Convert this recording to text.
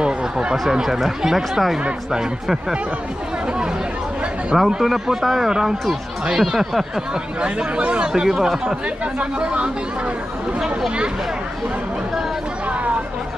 Opo, pasensya na. Next time, next time. Round 2 na po tayo, round 2. Sige po.